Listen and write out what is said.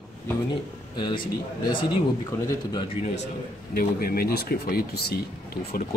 You will need a LCD. The LCD will be connected to the Arduino itself. There will be a manual script for you to see for the code.